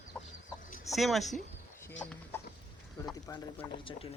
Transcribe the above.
Same अशी. थोडं ती पांढरी पांढरी चटी.